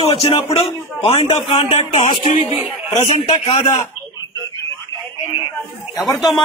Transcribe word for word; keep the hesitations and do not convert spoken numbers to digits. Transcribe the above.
వచ్చినప్పుడు point of contact has to be ప్రెసెంటా కాదా? ఎవరితో?